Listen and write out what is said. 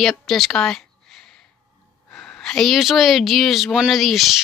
Yep, this guy. I usually would use one of these.